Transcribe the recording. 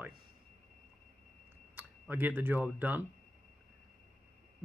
I get the job done.